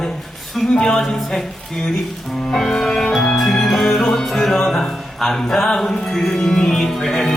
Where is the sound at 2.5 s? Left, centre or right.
Centre.